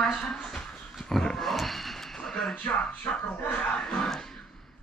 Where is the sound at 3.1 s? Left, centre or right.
Left.